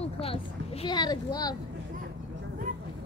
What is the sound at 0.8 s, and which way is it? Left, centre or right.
Speech, centre.